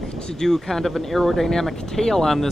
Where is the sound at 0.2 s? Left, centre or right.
Centre.